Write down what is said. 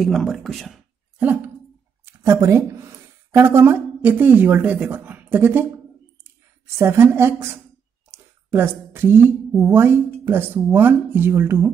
1 number equation ହେଲା। ତାପରେ କାଣା କର୍ମା? ଏତେ is equal to ଏତେ କର୍ମା। ତ କେତେ? 7x plus 3y plus 1 is equal to।